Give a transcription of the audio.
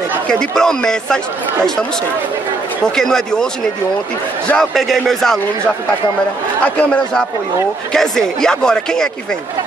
Porque de promessas já estamos cheios. Porque não é de hoje nem de ontem. Já peguei meus alunos, já fui para a Câmara, a Câmara já apoiou. Quer dizer, e agora, quem é que vem?